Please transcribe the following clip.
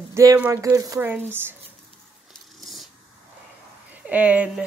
They're my good friends. And